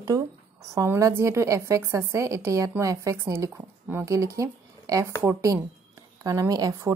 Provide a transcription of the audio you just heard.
ফৰ্মুলাত যিহেতু F x আছে, এতিয়া ইয়াত মই এফ এক্স নিলিখোঁ, মই কি লিখিম? F 14, কাৰণ আমি এফ।